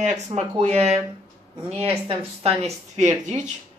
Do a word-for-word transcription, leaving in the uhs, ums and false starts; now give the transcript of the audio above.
Jak smakuje, nie jestem w stanie stwierdzić.